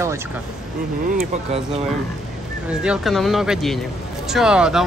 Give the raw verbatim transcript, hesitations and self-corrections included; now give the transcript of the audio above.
Сделочка. Угу, не показываем. Сделка на много денег. Чё, давай.